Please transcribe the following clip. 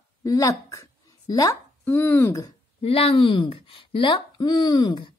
luck. L, ng, lung, l, ng.